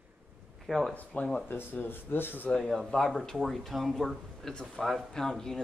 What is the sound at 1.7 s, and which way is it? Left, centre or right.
Speech, left.